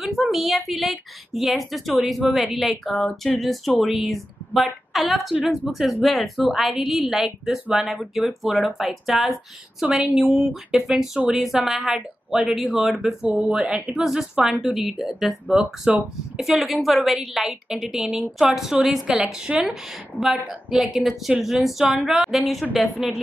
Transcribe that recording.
Even for me, I feel like, yes, the stories were very like children's stories, but I love children's books as well. So I really like this one. I would give it 4 out of 5 stars. So many new different stories, some I had already heard before, and it was just fun to read this book. So if you're looking for a very light, entertaining short stories collection, but like in the children's genre, then you should definitely